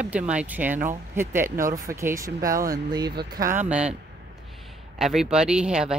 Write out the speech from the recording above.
To my channel, hit that notification bell and leave a comment. Everybody have a